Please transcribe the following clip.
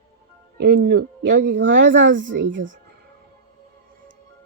여기 거여서 수 있었어.